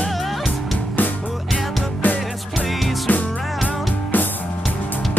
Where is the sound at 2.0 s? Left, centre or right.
Left.